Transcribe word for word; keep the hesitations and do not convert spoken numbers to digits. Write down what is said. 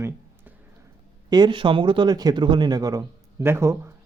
এর সমগ্র তলের ক্ষেত্রফল নির্ণয় করো। দেখো।